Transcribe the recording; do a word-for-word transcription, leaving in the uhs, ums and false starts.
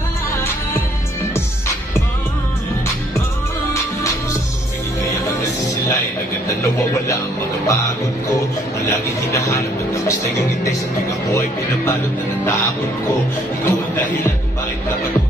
Sa tuwing ika'y aking nasisilayan, agad na nawawala ang mga pagod ko. Palaging hinahanap at tamis na iyong ngiti sa tuwing ako ay binabalot na ng takot ko. Ikaw ang dahilan kung bakit dapat.